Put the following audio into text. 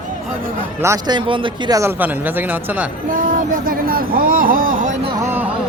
Last time পর্যন্ত কি result পালেন? বেচা কিনা হচ্ছে না? না, বেচা কেনা হয় না।